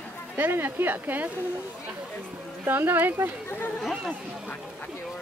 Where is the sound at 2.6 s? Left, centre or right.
Right.